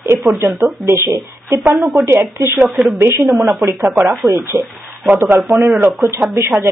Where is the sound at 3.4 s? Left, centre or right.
Right.